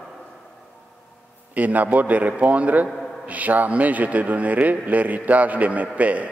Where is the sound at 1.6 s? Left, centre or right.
Right.